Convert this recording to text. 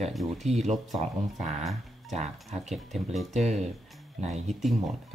จะอยู่ที่-2 องศาจาก target temperature ใน heating mode.